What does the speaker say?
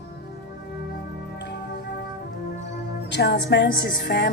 Charles Mans's family.